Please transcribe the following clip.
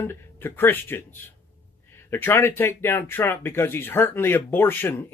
To Christians. They're trying to take down Trump because he's hurting the abortion.